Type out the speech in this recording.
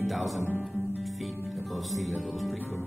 8,000 feet above sea level. It was pretty cool.